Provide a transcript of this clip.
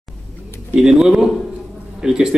Y de nuevo, el que esté